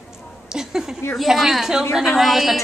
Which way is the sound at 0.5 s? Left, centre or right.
Centre.